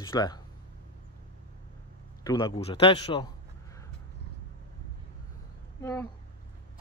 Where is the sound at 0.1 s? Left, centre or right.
Centre.